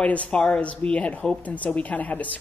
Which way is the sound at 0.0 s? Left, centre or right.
Centre.